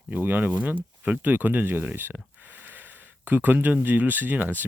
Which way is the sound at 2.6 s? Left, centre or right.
Right.